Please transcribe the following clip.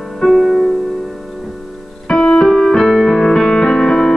(no speech)